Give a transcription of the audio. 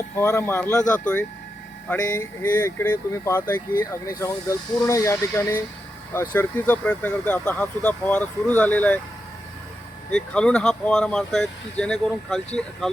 फवारा मारला जातोय आणि हे इकडे तुम्ही पाहताय की अग्निशामक दल पूर्ण या ठिकाणी शर्तीचा प्रयत्न करतोय. आता हा सुद्धा फवारा सुरू झालेला आहे. हे खालून हा फवारा मारतायत की जेणेकरून खालची.